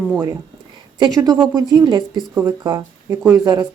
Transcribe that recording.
Моря. Ця чудова будівля з пісковика, якою зараз